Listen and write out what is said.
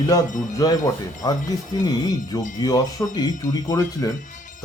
লীলা দুর্জয় বটে। ভাগ্যিস তিনি যজ্ঞীয় অশ্বটি চুরি করেছিলেন।